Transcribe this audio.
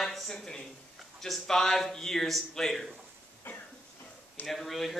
Symphony just 5 years later. He never really heard.